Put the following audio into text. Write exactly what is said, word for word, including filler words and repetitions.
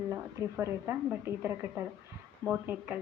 Three four ಇರುತ್ತೆ, but ಈ ಥರ ಕಟ್ಟೋದು ಬೋಟ್ ನೆಕ್ಕಲ್ಲಿ.